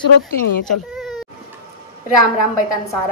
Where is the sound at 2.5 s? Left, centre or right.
Left.